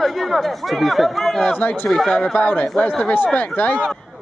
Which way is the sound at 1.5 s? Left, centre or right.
Left.